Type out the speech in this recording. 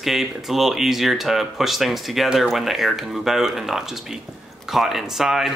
It's a little easier to push things together when the air can move out and not just be caught inside.